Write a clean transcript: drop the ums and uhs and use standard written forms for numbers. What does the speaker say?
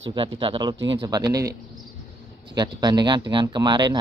Juga tidak terlalu dingin sobat ini jika dibandingkan dengan kemarin.